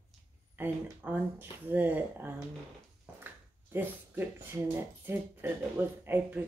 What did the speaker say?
And onto the description, it said that it was apricot.